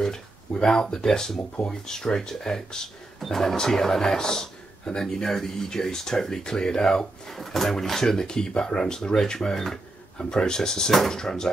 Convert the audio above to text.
Without the decimal point straight to X, and then TLNS, and then you know the EJ is totally cleared out. And then when you turn the key back round to the reg mode and process the service transaction.